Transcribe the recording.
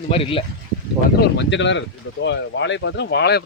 இந்த மாதிரி இல்லை. பார்த்தீங்கன்னா ஒரு மஞ்சள் கலராக இருக்குது. இந்த வாழை பார்த்தீங்கன்னா வாழை.